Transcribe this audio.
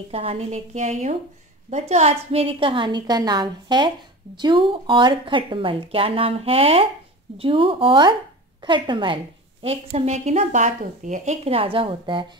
कहानी लेके आई हूँ। बच्चों, आज मेरी कहानी का नाम है जू और खटमल। क्या नाम है? जू और खटमल। एक समय की ना बात होती है, एक राजा होता है।